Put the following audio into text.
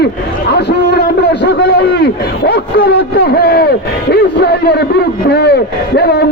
আসুন আমরা সকলেই ঐক্যবদ্ধ হয়ে ইসরায়েলের বিরুদ্ধে এবং।